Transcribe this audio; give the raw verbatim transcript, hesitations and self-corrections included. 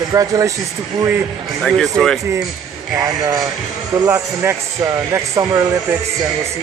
Congratulations to Pui and the U S A Thank you, Tui. team, and uh, good luck for next uh, next Summer Olympics, and we'll see.